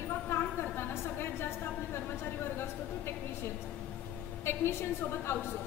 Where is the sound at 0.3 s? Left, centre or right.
Left.